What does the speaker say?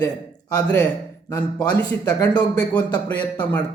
ಆದರೆ ನಾನು ಪಾಲಿಸಿ ತಗೊಂಡೋಗಬೇಕು ಅಂತ ಪ್ರಯತ್ನ ಮಾಡ್ತಾ.